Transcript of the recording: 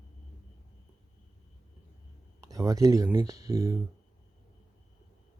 แต่ว่าที่เหลืองนี่คือ